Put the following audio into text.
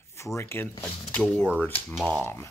Freaking adores mom.